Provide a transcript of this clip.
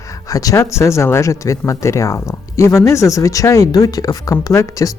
Хоча це залежить від матеріалу. І вони зазвичай йдуть в комплекті з